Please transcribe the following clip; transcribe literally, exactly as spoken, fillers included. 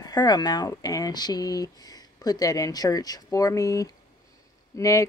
Her amount, and she put that in church for me. Next.